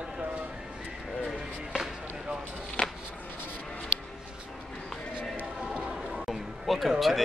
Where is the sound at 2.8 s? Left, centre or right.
Left.